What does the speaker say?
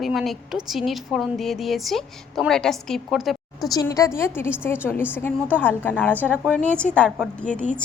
পরিমাণে একটু চিনির ফোড়ন দিয়ে দিয়েছি, তোমরা এটা স্কিপ করতে। তো চিনিটা দিয়ে 30 থেকে 40 সেকেন্ড মতো হালকা নাড়াচাড়া করে নিয়েছি। তারপর দিয়ে দিয়েছি।